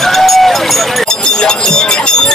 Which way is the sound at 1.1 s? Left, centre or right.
Centre.